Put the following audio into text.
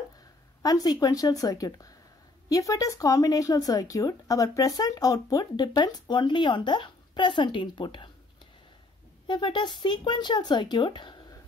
and sequential circuit. If it is combinational circuit, our present output depends only on the present input. If it is sequential circuit,